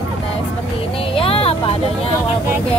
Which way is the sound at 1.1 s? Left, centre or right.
Left.